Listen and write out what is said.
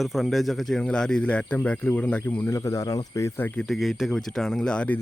ഒരു ഫ്രണ്ടേജ് ഒക്കെ ചെയ്യണമെങ്കിൽ ആ രീതിയിൽ ഏറ്റവും ബാക്കിൽ വീടുണ്ടാക്കി മുന്നിലൊക്കെ ധാരാളം സ്പേസ് ആക്കിയിട്ട് ഗേറ്റൊക്കെ വെച്ചിട്ടാണെങ്കിൽ ആ രീതിയിൽ.